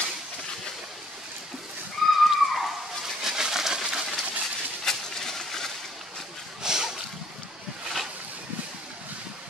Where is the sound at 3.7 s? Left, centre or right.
Right.